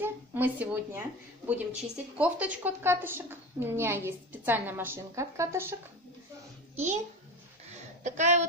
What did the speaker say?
Мы сегодня будем чистить кофточку от катышек. У меня есть специальная машинка от катышек. И такая вот.